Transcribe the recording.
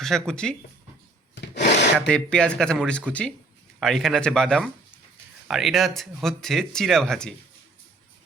শসা কুচি, সাথে পেঁয়াজ কাঁচামরিচ কুচি, আর এখানে আছে বাদাম, আর এটা হচ্ছে চিরা ভাজি।